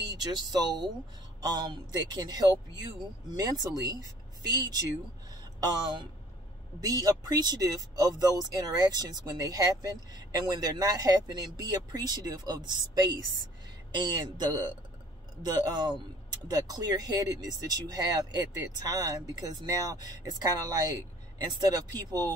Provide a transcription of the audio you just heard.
Feed your soul, that can help you mentally, feed you. Be appreciative of those interactions when they happen, and when they're not happening, be appreciative of the space and the clear-headedness that you have at that time, because now it's kind of like, instead of people